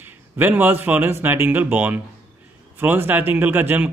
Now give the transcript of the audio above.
When was Florence Nightingale born? Florence Nightingale का जन्म